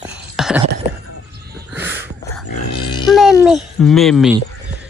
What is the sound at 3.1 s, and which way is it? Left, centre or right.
A child's voice, centre.